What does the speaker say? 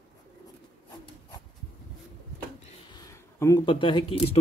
हमको पता है कि।